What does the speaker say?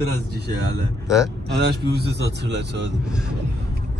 Raz dzisiaj, ale... Te? Ale aż mi łzy z oczu lecą.